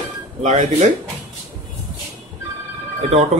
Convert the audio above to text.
লাগাই দিলেই এটা অটো।